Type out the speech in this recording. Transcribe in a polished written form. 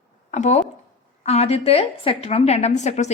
അപ്പോൾ ആദ്യത്തെ സെക്ടറും രണ്ടാമത്തെ സെക്ടറും.